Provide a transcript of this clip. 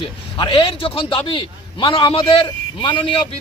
আর এর যখন দাবি আমাদের মাননীয়।